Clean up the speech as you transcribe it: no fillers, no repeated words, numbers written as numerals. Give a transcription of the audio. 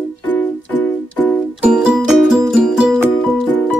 (no speech)